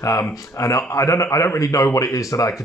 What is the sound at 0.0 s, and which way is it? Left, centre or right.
Speech, left.